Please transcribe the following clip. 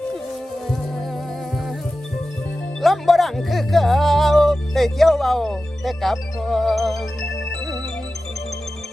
ลำบ่ดังคือเขาได้เที่ยวเว้าแต่กับของ